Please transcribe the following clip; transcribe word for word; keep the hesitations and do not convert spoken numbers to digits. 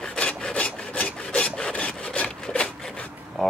All